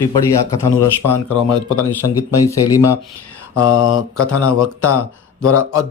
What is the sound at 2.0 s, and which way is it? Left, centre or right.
Speech, left.